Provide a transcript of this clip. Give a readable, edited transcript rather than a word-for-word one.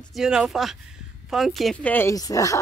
You know, pumpkin face.